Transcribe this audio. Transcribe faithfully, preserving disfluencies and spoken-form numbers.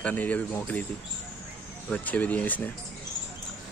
कर नहीं रही, अभी भौंक रही थी। बच्चे भी दिए इसने।